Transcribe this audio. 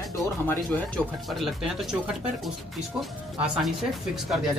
Door हमारी जो है चौखट पर लगते हैं, तो चौखट पर इसको आसानी से फिक्स कर दिया।